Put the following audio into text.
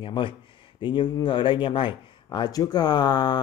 Em ơi. Thì nhưng ở đây anh em này, trước.